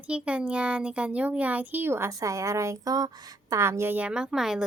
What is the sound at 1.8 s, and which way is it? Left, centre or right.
Speech, right.